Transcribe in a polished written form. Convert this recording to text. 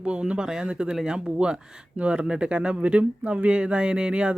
ഒന്നും പറയാൻ നിൽക്കുന്നില്ല, ഞാൻ പോവാ എന്ന് പറഞ്ഞിട്ട്. കാരണം ഇവരും നവ്യ നയനേനെ.